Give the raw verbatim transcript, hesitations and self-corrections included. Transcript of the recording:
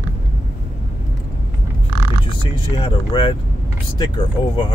Did you see she had a red sticker over her?